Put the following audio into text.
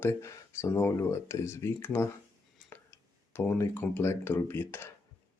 Встановлювати з вікна, повний комплект робіт.